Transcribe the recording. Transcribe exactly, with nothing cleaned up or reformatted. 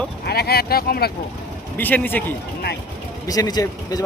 আর এক হাজার টাকা কম রাখবো। বিশের নিচে কি? নাই। বিশের নিচে বেচবা।